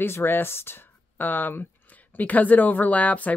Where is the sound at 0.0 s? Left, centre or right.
Left.